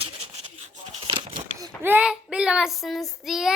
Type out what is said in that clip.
Ve bilemezsiniz diye.